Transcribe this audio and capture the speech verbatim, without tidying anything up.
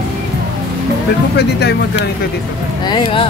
Pero kung pwede tayo magganito dito. Ay, wow.